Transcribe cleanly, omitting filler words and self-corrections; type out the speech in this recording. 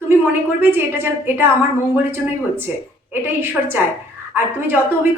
তুমি মনে করবে যে এটা আমার মঙ্গলের জন্যই হচ্ছে, এটা ঈশ্বর চায়। আর তুমি যত অভিজ্ঞ।